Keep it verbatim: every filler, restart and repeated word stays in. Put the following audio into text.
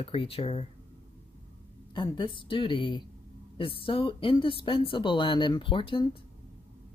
Creature. And this duty is so indispensable and important.